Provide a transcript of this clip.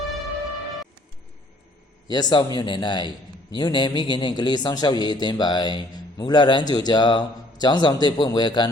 ရပ်စောက်မြို့နယ်၌ မြို့နယ်မိခင်နှင့်ကလေးစောင့်ရှောက်ရေးအသင်းပိုင် မူလတန်းကြိုကျောင်း ကျောင်းဆောင်သစ်ဖွင့်ပွဲအခမ်းအ